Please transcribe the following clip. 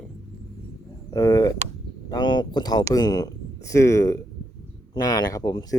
เออ ทางคนเฒ่าเพิ่งซื้อ หน้านะครับผมซื้อ